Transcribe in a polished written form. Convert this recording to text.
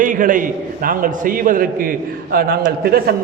இவைகளை நாங்கள் செய்வதற்கு நாங்கள் திட.